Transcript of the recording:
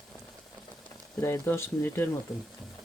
প্রায় 10 মিনিটের মতন।